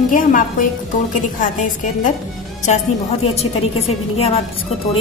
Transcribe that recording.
हम आपको एक तोड़ के दिखाते हैं। इसके अंदर चाशनी बहुत ही अच्छी तरीके से भीग गई। अब आप इसको तोड़िए।